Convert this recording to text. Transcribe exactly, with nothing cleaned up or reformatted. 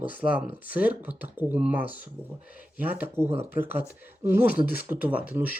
Православна церква такого масового. Я такого, наприклад, ну, можна дискутувати, ну що.